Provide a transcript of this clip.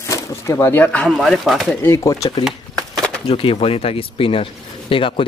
उसके बाद यार हमारे पास है एक और चक्री जो कि वनिता की स्पिनर। एक आपको।